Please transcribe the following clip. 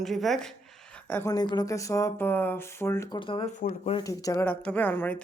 Bag. এখন এগুলোকে সব ফোল্ড করতে হবে, ফোল্ড করে ঠিক জায়গায় রাখতে হবে আলমারিতে।